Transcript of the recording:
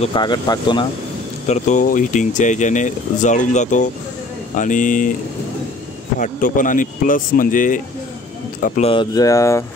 जो कागद टाकतो ना, तर तो हिटिंगच्या ह्याच्याने जळून जातो आणि फाटतो पण. आणि प्लस म्हणजे आपलं ज्या.